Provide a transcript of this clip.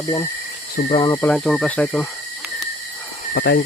Ano, sobrang ano pala itong flashlight ko. Patayin.